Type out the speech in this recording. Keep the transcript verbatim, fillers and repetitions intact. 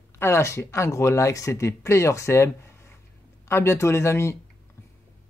À lâcher un gros like, c'était Player Seb. À bientôt les amis.